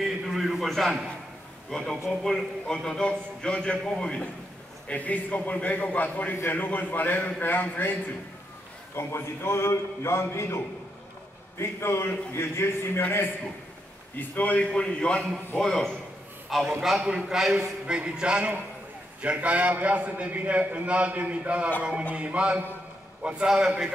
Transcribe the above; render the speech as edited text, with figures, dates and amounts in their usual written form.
Spiritului Lugojan, protopopul ortodox George Popovici, episcopul greco-catolic de Lugoj Valeriu Traian Frențiu, compozitorul Ioan Vidu, pictorul Virgil Simionescu, istoricul Ioan Boroș, avocatul Caius Brediceanu, cel care avea să devină înalt demnitar al României Mari, o țară pe